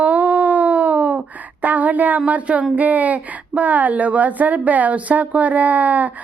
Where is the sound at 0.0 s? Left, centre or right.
Right.